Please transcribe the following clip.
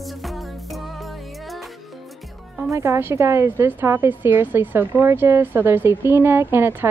Oh my gosh, you guys, this top is seriously so gorgeous. So there's a v-neck and it ties